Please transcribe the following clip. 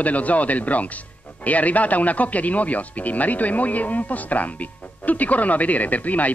Dello zoo del Bronx è arrivata una coppia di nuovi ospiti, marito e moglie un po' strambi. Tutti corrono a vedere per prima i